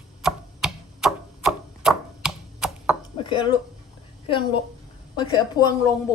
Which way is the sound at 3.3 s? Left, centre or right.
Centre.